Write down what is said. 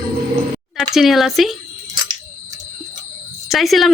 দারচিনি এলাচি চাইছিলাম।